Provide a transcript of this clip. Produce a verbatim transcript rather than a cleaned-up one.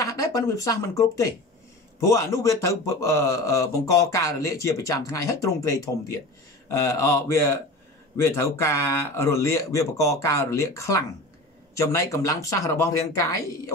ដែរ ប៉ុន្តែវាផ្សះមិនគ្រប់ទេ ព្រោះអានោះវាត្រូវបង្កការរលាកជាប្រចាំថ្ងៃ ហើយទ្រង់ទ្រាយធំទៀត អឺវាវាត្រូវការរលាក វាបង្កការរលាកខ្លាំង ចំណែកកម្លាំងផ្សះរបស់រាងកាយ។